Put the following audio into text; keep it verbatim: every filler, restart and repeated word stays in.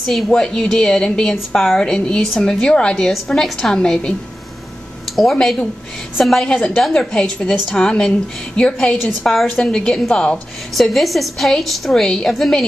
See what you did and be inspired and use some of your ideas for next time maybe. Or maybe somebody hasn't done their page for this time and your page inspires them to get involved. So this is page three of the mini.